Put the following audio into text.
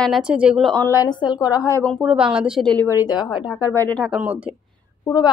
আছে যেগুলো অনলাইনে সেল করা হয় এবং পুরো বাংলাদেশে ডেলিভারি দেওয়া হয়, ঢাকার বাইরে, ঢাকার মধ্যে পুরো।